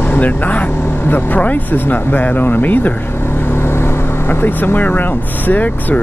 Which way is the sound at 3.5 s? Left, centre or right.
Left.